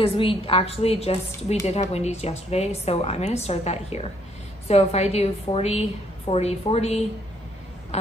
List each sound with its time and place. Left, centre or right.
0.0 s speech: left